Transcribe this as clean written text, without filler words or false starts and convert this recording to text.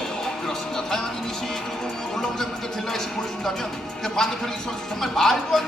그렇습니다. 다양한 이니시 그리고 뭐 놀라운 장면들 딜라이트 보여준다면 그 반대편의 이 선수 정말 말도 안.